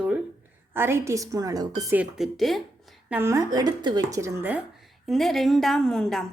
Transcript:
அரை டீஸ்பூன் அளவுக்கு சேர்த்துட்டு நம்ம எடுத்து வச்சிருந்த இந்த ரெண்டாம் மூன்றாம்.